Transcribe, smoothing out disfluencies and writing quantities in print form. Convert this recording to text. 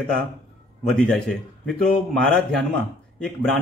વધી જાય છે. મિત્રો, મારા ધ્યાનમાં એક બ્રાન્ડ.